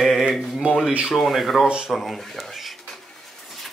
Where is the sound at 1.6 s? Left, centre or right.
Right.